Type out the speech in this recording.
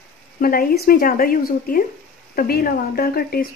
मलाई इसमें ज़्यादा यूज़ होती है तभी लबाबदार का टेस्ट।